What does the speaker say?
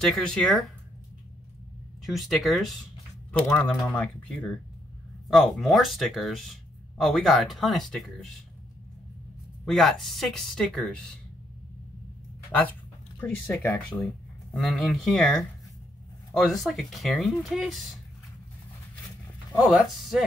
Stickers here. 2 stickers. Put one of them on my computer. Oh, more stickers. Oh, we got a ton of stickers. We got 6 stickers. That's pretty sick, actually. And then in here, oh, is this like a carrying case? Oh, that's sick.